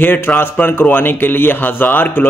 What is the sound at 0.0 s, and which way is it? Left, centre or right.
Speech, left.